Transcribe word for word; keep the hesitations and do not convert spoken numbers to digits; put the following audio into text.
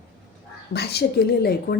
भाष्य केलेलं आहे. कोण?